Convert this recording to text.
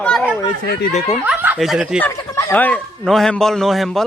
এই ছেলেটি দেখুন, এই ছেলেটি নো হ্যান্ডবল, no handball.